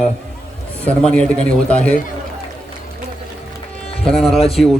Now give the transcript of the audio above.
सन्मान या ठिकाणी होत आहे. खणा नारळाची.